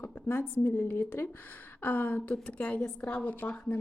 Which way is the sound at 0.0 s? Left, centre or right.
Left.